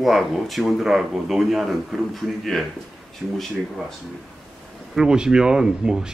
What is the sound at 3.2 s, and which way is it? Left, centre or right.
Speech, right.